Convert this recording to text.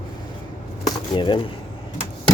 Nie wiem.